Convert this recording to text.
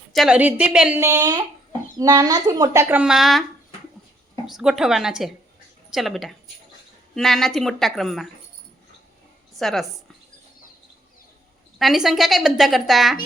ચલો, રિદ્ધિબેનને નાનાથી મોટા ક્રમમાં ગોઠવવાના છે. ચલો બેટા, નાનાથી મોટા ક્રમમાં. સરસ. નાની સંખ્યા કઈ બધા કરતા?